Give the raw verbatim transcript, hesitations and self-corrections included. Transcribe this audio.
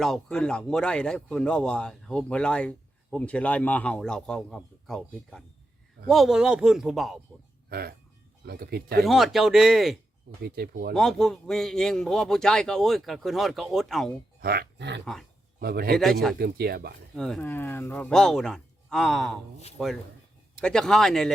เราขึ้นหลังบ่ได้ได้คุณว่าว่าห่มพลายห่มเชลายมาเห่าเราเข้าเข้าผิดกัน เว้าบ่เว้าพื้นผู้บ่าวพุ่น อ่ามันก็ผิดใจ ขึ้นฮอดเจ้าเด้ ผิดใจผัว มองผู้มียิงเพราะว่าผู้ชายก็โอ้ยก็ขึ้นฮอดก็อดเอา ฮะ หั่น มันบ่ให้เติมหมูเติมเจียบาด เออ แม่นว่า เว้านั่นอ้าวค่อยก็จะให้ใน